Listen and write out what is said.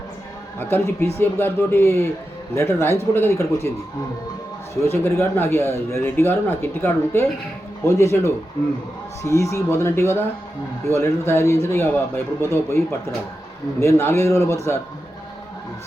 అక్కడి నుంచి పీసీఎఫ్ గారితో లెటర్ రాయించుకుంటే కదా ఇక్కడికి వచ్చింది. శివశంకర్ గారు నాకు, రెడ్డి గారు నాకు ఇంటికాడ ఉంటే ఫోన్ చేసిండు, సిఈసికి పోతానంటే కదా, ఇగో లెటర్ తయారు చేయించిన, ఇక ఎప్పుడు పోతావు పోయి పట్టుకురాలి. నేను 4-5 రోజులు పోతా సార్.